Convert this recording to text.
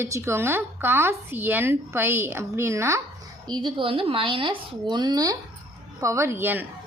வச்சுக்கோங்க. Cos n by அப்படின்னா இதுக்கு வந்து -1 பவர் என்.